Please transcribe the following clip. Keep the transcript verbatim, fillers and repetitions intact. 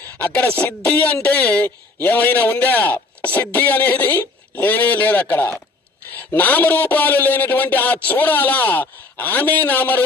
అక్కడ సిద్ధి అంటే ఏమైనా ఉందా? సిద్ధి అనేది లేనే లేదు అక్కడ. నామరూపాలు లేనటువంటి ఆ చూడాలా ఆమె నామరూపాలు.